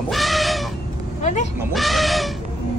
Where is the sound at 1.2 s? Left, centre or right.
Centre.